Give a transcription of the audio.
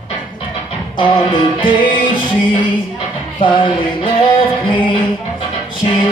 On the day she finally left me, she